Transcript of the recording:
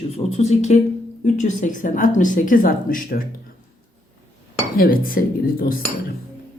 32 380 68 64. Evet sevgili dostlarım.